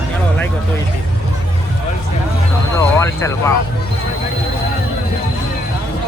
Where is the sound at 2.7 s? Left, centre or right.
Centre.